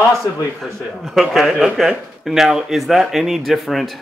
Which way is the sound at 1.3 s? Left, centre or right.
Centre.